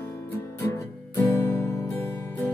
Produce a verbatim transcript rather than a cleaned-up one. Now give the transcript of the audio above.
(no speech)